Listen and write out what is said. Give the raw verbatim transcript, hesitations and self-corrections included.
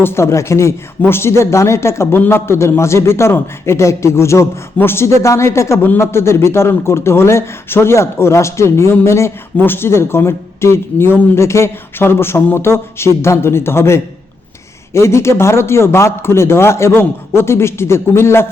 প্রস্তাব রাখেনি। মসজিদের দানের টাকা বন্যার্তদের মাঝে বিতরণ, এটা একটি গুজব। মসজিদে দানের টাকা বন্যার্তদের বিতরণ করতে হলে শরিয়ত ও রাষ্ট্রের নিয়ম মেনে মসজিদের কমিটির নিয়ম রেখে সর্বসম্মত সিদ্ধান্ত নিতে হবে। এইদিকে ভারতীয় বাঁধ খুলে দেওয়া এবং অতিবৃষ্টিতে কুমিল্লা।